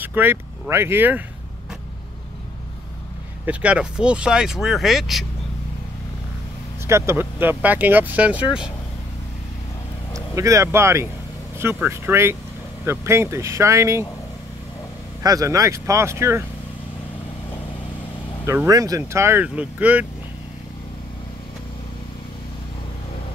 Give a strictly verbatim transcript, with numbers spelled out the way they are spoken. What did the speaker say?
Scrape right here. It's got a full-size rear hitch. It's got the, the backing up sensors. Look at that body, super straight. The paint is shiny, has a nice posture. The rims and tires look good.